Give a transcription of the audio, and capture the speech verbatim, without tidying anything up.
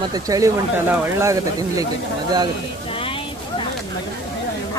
ಮತ್ತೆ ಚಳಿ ಉಂಟಲ್ಲ, ಒಳ್ಳಾಗುತ್ತೆ ತಿನ್ಲಿಕ್ಕೆ, ಮಜಾ ಆಗುತ್ತೆ.